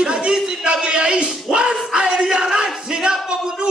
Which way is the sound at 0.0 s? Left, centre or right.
Right.